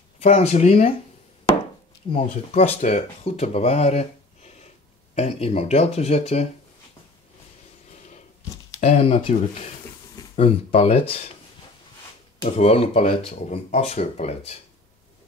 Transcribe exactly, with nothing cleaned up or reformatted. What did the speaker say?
Vaseline, om onze kwasten goed te bewaren en in model te zetten. En natuurlijk een palet, een gewone palet of een afscheurpalet.